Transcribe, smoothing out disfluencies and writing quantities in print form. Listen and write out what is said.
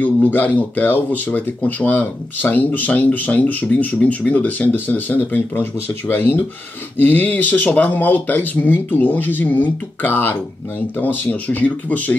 Lugar em hotel, você vai ter que continuar saindo, saindo, saindo, subindo, subindo, subindo, descendo, descendo, descendo, depende para onde você estiver indo, e você só vai arrumar hotéis muito longes e muito caro, né? Então, assim, eu sugiro que vocês